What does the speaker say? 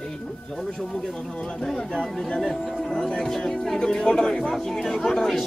এই জনসম্মুখে কথা বলাটা, এটা আপনি জানেন, একটা।